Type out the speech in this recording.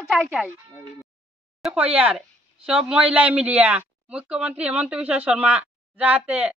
চাই চাই। কইয়ার সব মহিলায় মিলিয়া মুখ্যমন্ত্রী হিমন্ত বিশ্ব শর্মা যাতে।